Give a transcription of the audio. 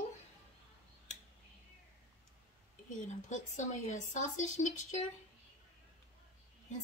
You're gonna put some of your sausage mixture.